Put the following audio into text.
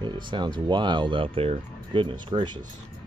It sounds wild out there. Goodness gracious.